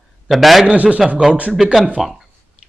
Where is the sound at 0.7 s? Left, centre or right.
Right.